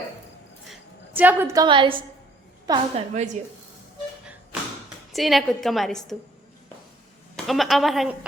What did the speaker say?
ચા કૂદકા મારીશ? પાવ ઘરમાં જ્યો. ચીના કૂદકા મારીશ તું? અમારા.